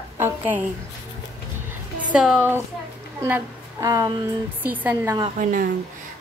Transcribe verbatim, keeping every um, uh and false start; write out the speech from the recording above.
Okay. So, nag, um, season lang ako ng